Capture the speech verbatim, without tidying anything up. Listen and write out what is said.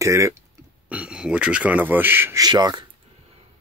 It, which was kind of a sh- shock.